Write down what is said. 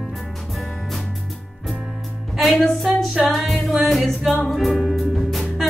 Ain't no sunshine when he's gone.